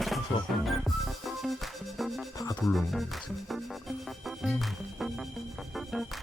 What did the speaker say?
쳐서 다 돌려놓은 겁니다 지금.